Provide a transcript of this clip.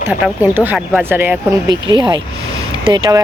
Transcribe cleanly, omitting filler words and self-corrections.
কিন্তু হাট বাজারে এখন বিক্রি হয়। তো এটাও।